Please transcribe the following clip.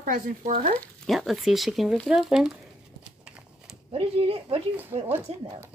Present for her. Yeah, let's see if she can rip it open. What did you do? What's in there?